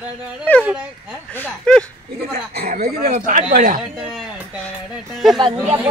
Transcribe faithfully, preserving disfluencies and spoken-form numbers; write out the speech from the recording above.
பாட்டு பாடு.